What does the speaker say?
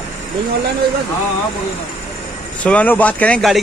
नहीं ऑनलाइन वही बस। हाँ। सो बात करें गाड़ी।